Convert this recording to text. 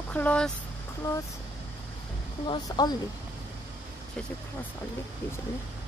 Close, close, close early. Jeju close early usually.